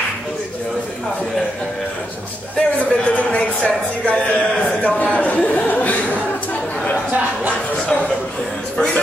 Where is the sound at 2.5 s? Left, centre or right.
Left.